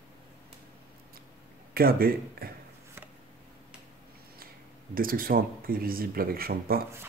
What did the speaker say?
KB. Destruction imprévisible avec Champa.